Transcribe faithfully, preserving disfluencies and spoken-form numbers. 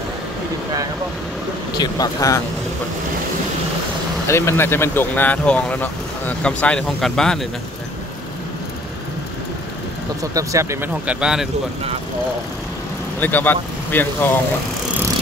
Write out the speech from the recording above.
เขตปากทางทุกคน อันนี้มันน่าจะเป็นดงนาทองแล้วเนาะกำไซในห้องการบ้านเลยนะ สดๆแซ่บๆนี่มันห้องการบ้านเลยทุกคน นาทอง อันนี้ก็วัดเวียงทอง